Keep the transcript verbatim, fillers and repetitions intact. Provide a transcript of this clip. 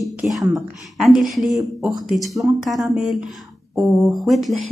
كيحمق. عندي الحليب وخديت flan caramel وخويت.